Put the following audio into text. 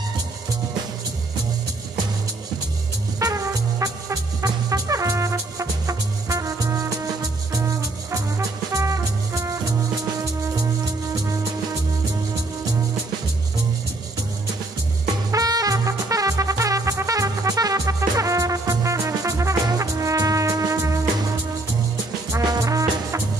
(no speech)